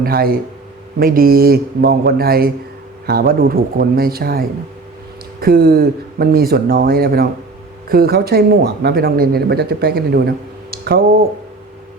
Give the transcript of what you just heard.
ไทยไม่ดีมองคนไทยหาว่าดูถูกคนไม่ใช่นะ คือมันมีส่วนน้อยนะพี่น้อง คือเขาใช้หมวกนะพี่น้องเนี่ยมันจะแป๊กกันให้ดูนะเขา